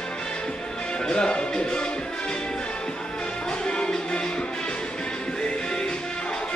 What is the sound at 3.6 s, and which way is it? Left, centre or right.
Music, left.